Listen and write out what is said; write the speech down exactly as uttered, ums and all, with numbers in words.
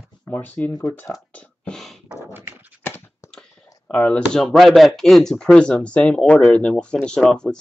Marcin Gortat. All right, let's jump right back into Prizm, same order, and then we'll finish it off with